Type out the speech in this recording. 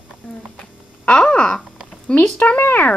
Ah, Mr. Mayor.